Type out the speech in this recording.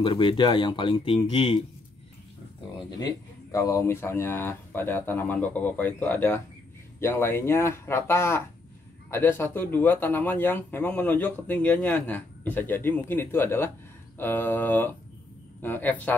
Berbeda yang paling tinggi. Gitu. Jadi kalau misalnya pada tanaman bapak-bapak itu ada yang lainnya rata, ada satu dua tanaman yang memang menonjol ketinggiannya. Nah, bisa jadi mungkin itu adalah F1.